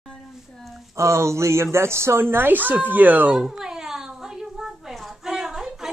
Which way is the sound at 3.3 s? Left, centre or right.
Centre.